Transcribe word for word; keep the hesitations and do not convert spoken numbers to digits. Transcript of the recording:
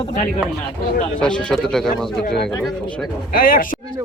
চারশো সত্তর টাকা মাছ বিক্রি হয়ে গেল দর্শক।